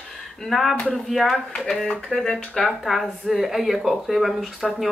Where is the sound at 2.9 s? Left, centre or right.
Centre.